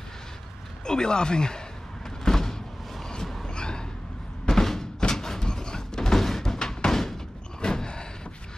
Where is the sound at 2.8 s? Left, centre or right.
Centre.